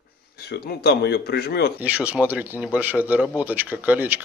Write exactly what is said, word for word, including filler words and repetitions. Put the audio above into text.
Все, ну там ее прижмет. Еще смотрите, небольшая доработочка, колечко.